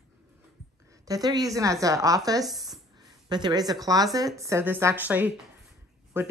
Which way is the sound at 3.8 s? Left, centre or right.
Centre.